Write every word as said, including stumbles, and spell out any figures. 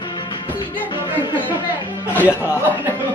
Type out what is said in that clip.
Tidak, dua kepeng. Ya.